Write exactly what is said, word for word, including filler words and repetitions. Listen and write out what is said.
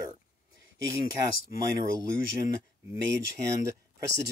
He can cast Minor Illusion, Mage Hand, Prestidigitation.